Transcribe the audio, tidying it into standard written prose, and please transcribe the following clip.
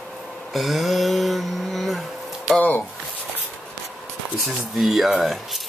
Oh, this is the